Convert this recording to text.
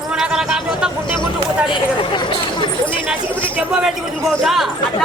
3 ஏக்கரை காட்டு தான் புண்டையை மட்டும் கூத்தாடி இருக்கிறேன். உன்னை நசுக்கி விட்டு டெம்போ வேட்டி கொடுத்துட்டு போகுதா?